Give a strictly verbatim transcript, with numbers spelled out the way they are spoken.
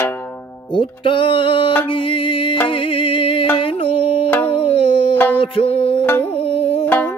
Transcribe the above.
おたぎの。